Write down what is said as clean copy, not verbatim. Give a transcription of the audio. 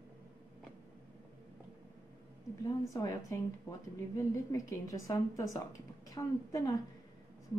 Ibland så har jag tänkt på att det blir väldigt mycket intressanta saker på kanterna som